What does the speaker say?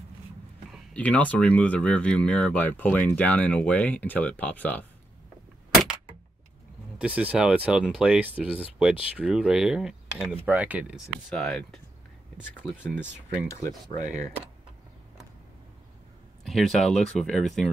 You can also remove the rear view mirror by pulling down and away until it pops off. This is how it's held in place. There's this wedge screw right here, and the bracket is inside. It clips in this spring clip right here. Here's how it looks with everything.